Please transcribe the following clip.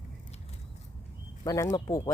วันนั้นมาปลูกไว้